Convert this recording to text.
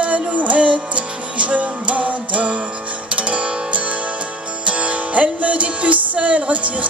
Alouette et puis je m'endors. Elle me dit pucelle, retire.